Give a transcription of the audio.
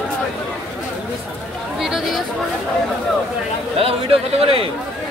Video জিজ্ঞেস করো। দাদা, উইডো কত করে?